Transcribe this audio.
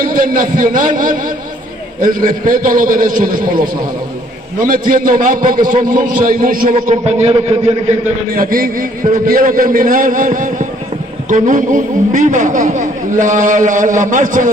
Internacional el respeto a los derechos del pueblo saharaui. No me extiendo más porque son muchas y muchos los compañeros que tienen que intervenir aquí, pero quiero terminar con un viva la marcha.